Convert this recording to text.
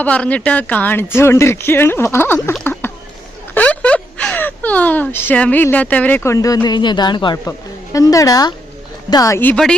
പറഞ്ഞിട്ട് കാണിച്ചുകൊണ്ടിരിക്കുകയാണ്. ക്ഷമയില്ലാത്തവരെ കൊണ്ടുവന്നു കഴിഞ്ഞാൽ ഇതാണ് കുഴപ്പം. എന്താടാ ദാ ഇവിടെ.